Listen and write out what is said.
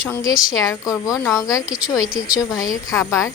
সঙ্গে শেয়ার করব নওগাঁর কিছু ঐতিহ্যবাহী খাবার।